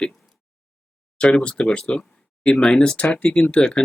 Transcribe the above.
আশা করি বুঝতে পারছো। এই -30 কিন্তু এখানে।